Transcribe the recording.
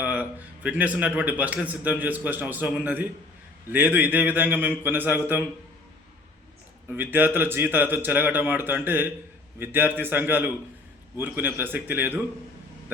Fitness ఉన్నటువంటి బస్సులను సిద్ధం చేసుకోవాల్సిన అవసరం ఉన్నది. లేదు, ఇదే విధంగా మేము కొనసాగుతాం, విద్యార్థుల జీవితాలతో చెలగాటమాడుతూ అంటే విద్యార్థి సంఘాలు ఊరుకునే ప్రసక్తి లేదు.